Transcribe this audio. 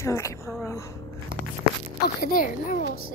Turn the camera around. Okay, there. Now we're all set.